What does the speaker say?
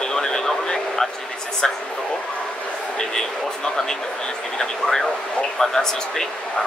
www.hlcsac.com, o si no también me pueden escribir a mi correo opalaciosp.